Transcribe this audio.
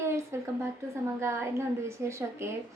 Welcome back to Samanga. എന്നുണ്ട് വിശേഷമൊക്കെ?